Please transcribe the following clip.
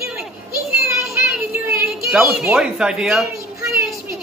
Do it. He said I had to do it. That was Roy's idea. Punishment.